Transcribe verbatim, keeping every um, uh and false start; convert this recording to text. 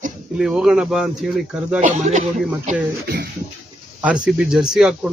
ಇಲ್ಲಿ ಹೋಗೋಣ ಬಾ ಅಂತ ಹೇಳಿ ಕರೆದಾಗ ಮನೆಗೆ ಹೋಗಿ ಮತ್ತೆ R C B Jersey ಹಾಕೊಂಡು.